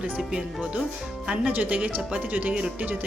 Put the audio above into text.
Recipe ಅನ್ಬೋದು. ಅನ್ನ ಜೊತೆಗೆ, ಚಪಾತಿ ಜೊತೆಗೆ, ರೊಟ್ಟಿ ಜೊತೆಗೆ.